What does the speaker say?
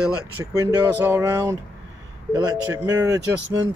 Electric windows all round, electric mirror adjustment.